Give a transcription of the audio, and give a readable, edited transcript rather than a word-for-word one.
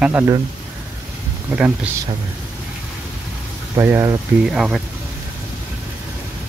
Tandon ukuran besar supaya lebih awet.